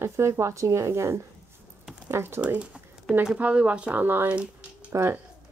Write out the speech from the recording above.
I feel like watching it again, actually. And I could probably watch it online, but.